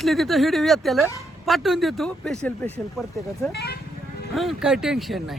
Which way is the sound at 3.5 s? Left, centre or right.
Left.